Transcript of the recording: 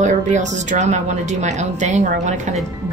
Everybody else's drum. I want to do my own thing, or I want to kind of